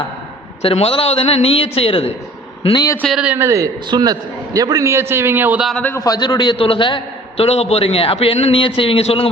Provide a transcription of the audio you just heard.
சரி, முதலாவது என்ன? நிய்யத் செய்யறது. நிய்யத் செய்யறது என்னது? சுன்னத். எப்படி நிய்யத் செய்வீங்க? உதாரணத்துக்கு ஃபஜ்ருடைய தொழுகை போறீங்க, அப்போ என்ன நிய்யத் செய்வீங்க சொல்லுங்க.